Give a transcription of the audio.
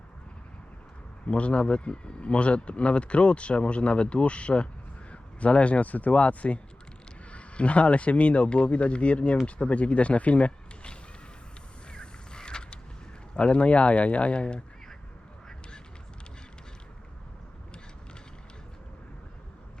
Może nawet krótsze, może nawet dłuższe. Zależnie od sytuacji. No ale się minął, było widać wir, nie wiem, czy to będzie widać na filmie. Ale no jaja, jaja jak.